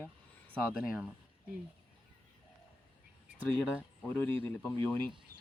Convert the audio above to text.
സാധനയാണ്. സ്ത്രീയുടെ ഓരോ രീതിയിൽ ഇപ്പം യോനി.